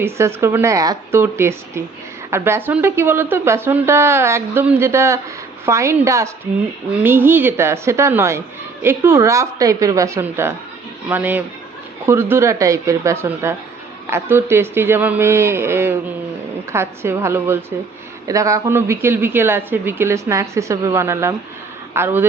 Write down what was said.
বিশ্বাস করবে না, এত টেস্টি। আর বেসনটা কি বলতো, বেসনটা একদম যেটা ফাইন ডাস্ট, মিহি যেটা, সেটা নয়, একটু রাফ টাইপের বেসনটা, মানে খুরদুরা টাইপের বেসনটা। এত টেস্টি যে আমার মেয়ে খাচ্ছে, ভালো বলছে। এটা এখনও বিকেল বিকেল আছে, বিকেলে স্ন্যাক্স হিসেবে বানালাম। আর ওদের।